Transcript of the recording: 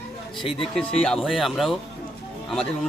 সেই দেখে সেই আবহে আমরাও আমাদের।